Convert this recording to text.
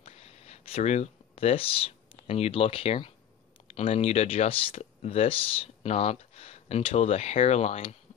through this, and you'd look here, and then you'd adjust this knob until the hairline.